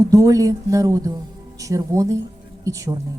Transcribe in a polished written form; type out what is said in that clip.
Долі народу червоний і чорний.